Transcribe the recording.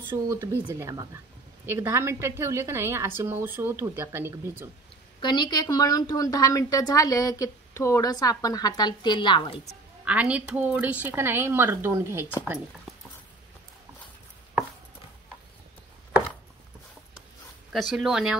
सूत भिजल्या बघा. एक 10 मिनिटं ठेवली का नाही अशी मऊसूत होत्या कणिक भिजून. कणिक एक मळून ठेवून 10 मिनिटं झाले की थोडंसं आपण हाताला तेल लावायचं आणि थोडीशी का नाही मरदून घ्यायची कणिक. कशी लोण्या.